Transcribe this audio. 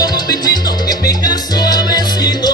Un bichito que pica suavecito.